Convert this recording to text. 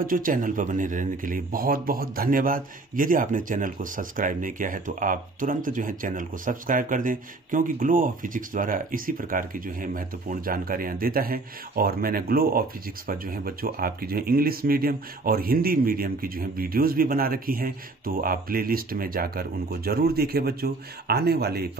बच्चों, चैनल पर बने रहने के लिए बहुत बहुत धन्यवाद। यदि आपने चैनल को सब्सक्राइब नहीं किया है तो आप तुरंत जो है चैनल को सब्सक्राइब कर दें, क्योंकि glow of physics द्वारा इसी प्रकार की जो है महत्वपूर्ण जानकारियां देता है। और मैंने glow of physics पर जो है बच्चों आपकी जो है इंग्लिश मीडियम और हिंदी मीडियम की जो है वीडियोज़ भी बना रखी हैं, तो आप प्लेलिस्ट में जाकर उनको जरूर देखें बच्चों। आने वाले।